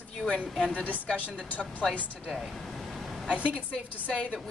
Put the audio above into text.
You and the discussion that took place today. I think it's safe to say that we